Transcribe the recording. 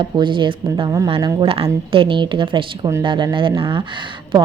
పూజ చేసుకుంటామో మనం కూడా అంతే నీట్గా ఫ్రెష్గా ఉండాలన్నది నా.